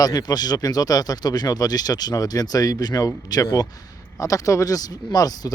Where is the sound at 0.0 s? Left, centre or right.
Left.